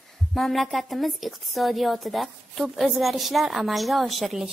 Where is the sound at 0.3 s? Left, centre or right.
Centre.